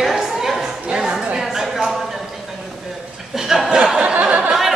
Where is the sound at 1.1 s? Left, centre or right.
Centre.